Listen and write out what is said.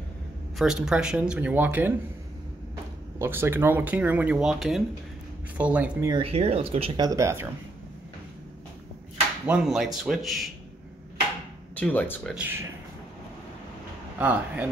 First impressions when you walk in. Looks like a normal king room when you walk in. Full length mirror here. Let's go check out the bathroom. One light switch, two light switch. And